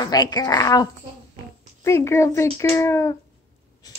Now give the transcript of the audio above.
Big girl. Big girl, big girl.